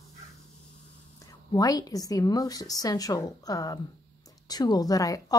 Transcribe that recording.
White is the most essential tool that I